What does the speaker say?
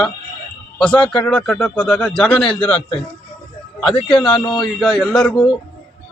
ಹೊಸ ಕಟ್ಟಡ ಕಟ್ಟೋಕೆ ಹೋದಾಗ ಜಾಗನೇ ಇಲ್ದಿರೋ ಆಗ್ತಾಯಿತ್ತು. ಅದಕ್ಕೆ ನಾನು ಈಗ ಎಲ್ಲರಿಗೂ.